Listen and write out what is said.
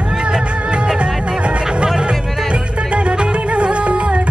Who is that guy taking that whole camera and want to take?